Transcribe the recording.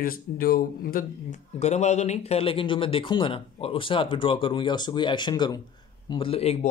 जो मतलब गर्म वाला तो नहीं खैर, लेकिन जो मैं देखूंगा ना और उससे हाथ पे ड्रॉ करूँ या उससे कोई एक्शन करूँ, मतलब एक।